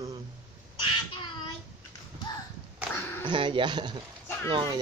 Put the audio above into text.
À, dạ ngon rồi.